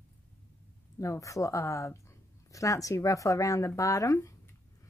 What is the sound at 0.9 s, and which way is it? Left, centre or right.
Speech, left.